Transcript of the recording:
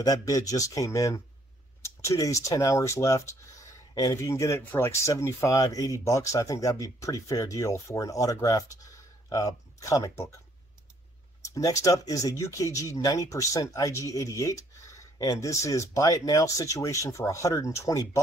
That bid just came in. 2 days, 10 hours left. And if you can get it for like 75, 80 bucks, I think that'd be a pretty fair deal for an autographed comic book. Next up is a UKG 90% IG-88. And this is buy it now situation for $120.